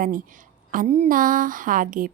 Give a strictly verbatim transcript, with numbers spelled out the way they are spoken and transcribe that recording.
ಬನ್ನಿ, ಅನ್ನ ಹಾಗೆ.